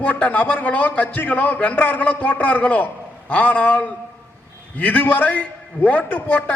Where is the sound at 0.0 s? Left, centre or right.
Left.